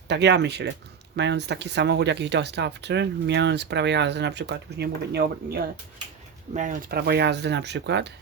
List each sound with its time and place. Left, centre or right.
0.1 s speech: right